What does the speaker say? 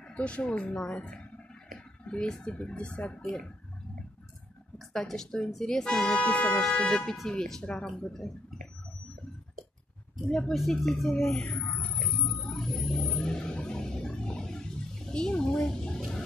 Кто ж его знает? 250 лет. Кстати, что интересно, написано, что до 5 вечера работает для посетителей. И мы.